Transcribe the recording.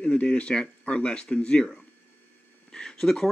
In the data set are less than 0. So the